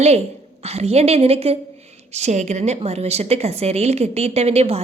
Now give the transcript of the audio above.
അല്ലേ? അറിയണ്ടേ നിനക്ക്? ശേഖരന് മറുവശത്ത് കസേരയിൽ കെട്ടിയിട്ടവന്റെ.